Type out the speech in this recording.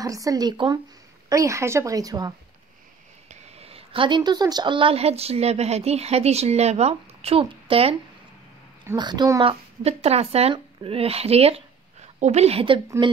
نرسل لكم اي حاجة بغيتوها. غادي ندوزو ان شاء الله لهاد الجلابه هذه. هذه جلابه توب تان مخدومة بالطراسان حرير وبالهدب من.